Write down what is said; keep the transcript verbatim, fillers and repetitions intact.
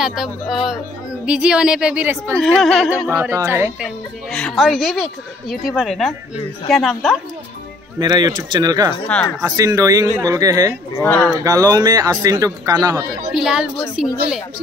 तो बिजी होने पे भी रिस्पॉन्स करता है, तो बहुत अच्छा लगता है मुझे। और ये भी एक यूट्यूबर है ना, क्या नाम था? मेरा यूट्यूब चैनल का? हाँ। आसिन डोइंग बोल के है और गालों में आसिन तो काना होता है। फिलहाल वो सिंगल है।